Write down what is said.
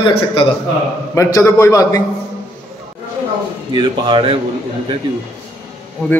रख सकता था, बट चलो कोई बात नहीं। ये जो पहाड़ है वो उनका क्यों?